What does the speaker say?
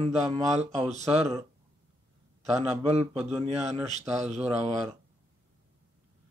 مال او سر، تانه بل په دنیا نشته زورور.